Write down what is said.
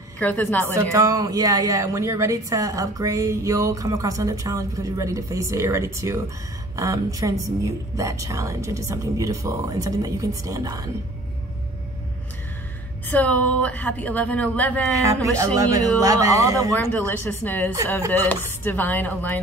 Growth is not linear. So don't, yeah. When you're ready to upgrade, you'll come across another challenge because you're ready to face it. You're ready to transmute that challenge into something beautiful and something that you can stand on. So happy 11/11. Happy Wishing 11/11. You all the warm deliciousness of this divine alignment.